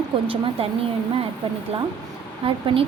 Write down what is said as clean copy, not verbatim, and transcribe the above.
கொஞ்சமாக தண்ணி வேணுமா ஆட் பண்ணிக்கலாம். ஆட் பண்ணி.